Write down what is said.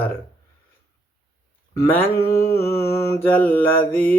মান জাল্লাযী।